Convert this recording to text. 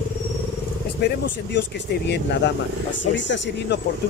Esperemos en Dios que esté bien la dama. Ahorita sería inoportuno.